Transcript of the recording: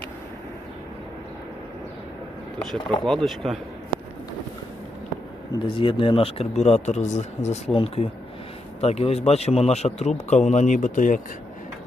Тут ще прокладочка, де з'єднує наш карбюратор з заслонкою. Так, і ось бачимо, наша трубка, вона нібито як.